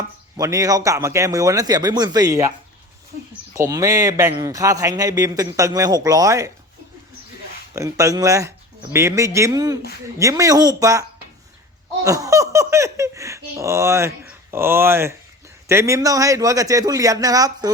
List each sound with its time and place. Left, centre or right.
0.3 s speech: centre
3.5 s speech: centre
7.8 s speech: centre
12.0 s speech: centre